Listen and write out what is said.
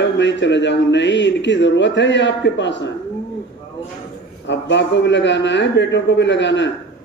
मैं ही चले जाऊं। नहीं, इनकी ज़रूरत है, ये आपके पास आए। अब्बा को भी लगाना है, बेटों को भी लगाना है।